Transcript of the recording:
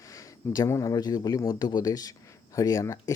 যেমন আমরা যদি বলি মধ্যপ্রদেশ, হরিয়ানা।